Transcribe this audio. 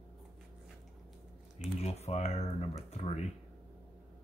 Angel Fire number 3.